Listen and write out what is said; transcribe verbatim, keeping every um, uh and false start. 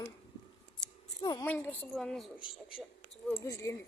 Ну, мені просто було незручно, якщо це було дуже ліниве.